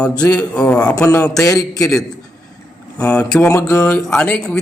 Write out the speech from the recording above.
जे आपण तयारी केलेत किंवा मग अनेक.